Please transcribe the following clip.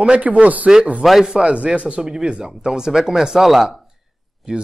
Como é que você vai fazer essa subdivisão? Então você vai começar lá.